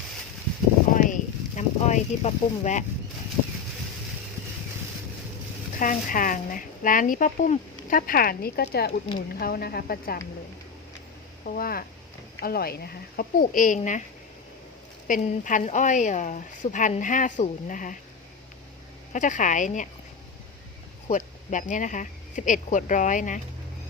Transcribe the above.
อ้อยน้ำอ้อยที่ป้าปุ้มแวะ ข้างทางนะ ร้านนี้ป้าปุ้มถ้าผ่านนี่ก็จะอุดหนุนเขานะคะ ประจำเลย เพราะว่าอร่อยนะคะ เขาปลูกเองนะ เป็นพันธุ์อ้อยสุพรรณ50นะคะ เขาจะขายเนี่ย ขวดแบบเนี้ยนะคะ11ขวด100นะ